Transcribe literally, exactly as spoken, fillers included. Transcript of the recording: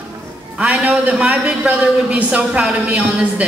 I know that my big brother would be so proud of me on this day.